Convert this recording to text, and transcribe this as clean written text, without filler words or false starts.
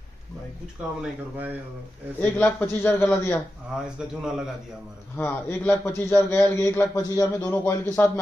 भाई कुछ काम नहीं कर पाए और 1,25,000 गला दिया। हाँ, इसका चूना लगा दिया हमारा। हाँ, 1,25,000 गया, लेकिन 1,25,000 में दोनों कॉइल के साथ में।